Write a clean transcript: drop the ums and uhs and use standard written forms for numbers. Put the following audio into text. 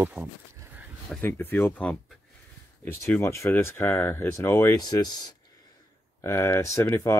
Pump. I think the fuel pump is too much for this car. It's an Oasys 75